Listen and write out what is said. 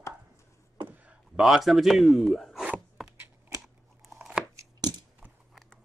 Box number 2.